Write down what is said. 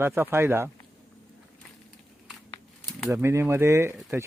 फायदा जमिनीमध्ये त्याची.